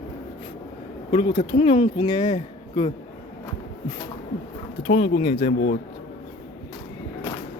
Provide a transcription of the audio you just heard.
그리고 대통령궁에 이제 뭐.